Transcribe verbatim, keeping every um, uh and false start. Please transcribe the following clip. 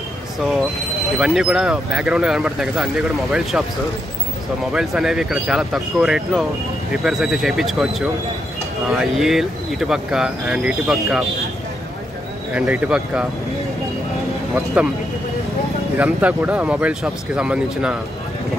So ఇవన్నీ కూడా బ్యాక్గ్రౌండ్లో కనబడుతున్నాయి కదా, అన్నీ కూడా mobile shops. So mobiles అనేవి ఇక్కడ చాలా తక్కువ రేట్లో రిపేర్స్ అయితే చేయించుకోవచ్చు. ఈ ఇటుపక్క అండ్ ఇటుపక్క అండ్ ఇటుపక్క మొత్తం ఇదంతా కూడా మొబైల్ షాప్స్కి సంబంధించిన ఒక.